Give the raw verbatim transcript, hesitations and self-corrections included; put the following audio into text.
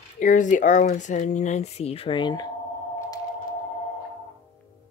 Here's the R one seventy-nine C train.